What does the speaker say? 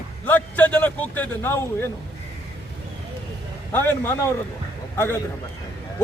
ಲಕ್ಷ ಜನ ಕೂಗ್ತಾ ಇದ್ದೆ. ನಾವೇನು ಮಾನವರಲ್ವ ಹಾಗಾದ್ರೆ?